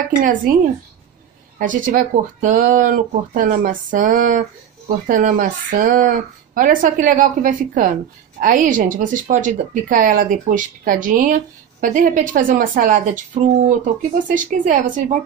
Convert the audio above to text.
Maquinazinha, a gente vai cortando, cortando a maçã, cortando a maçã. Olha só que legal que vai ficando. Aí, gente, vocês podem picar ela depois picadinha, pra de repente fazer uma salada de fruta, o que vocês quiserem. Vocês vão